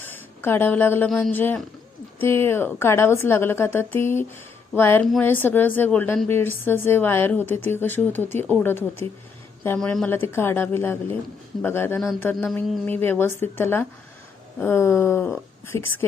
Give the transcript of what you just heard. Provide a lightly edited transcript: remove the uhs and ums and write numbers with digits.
काढावं लागलं म्हणजे ते काढावंच लागलं का तर ती वायरमुळे सगळं जे गोल्डन बीड्सचं जे वायर होते ती कशी होत होती, ओढत होती, त्यामुळे मला ते काढावी लागले. बघा, आता नंतर ना मी व्यवस्थित त्याला फिक्स केलं.